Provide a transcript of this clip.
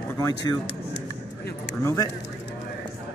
We're going to remove it.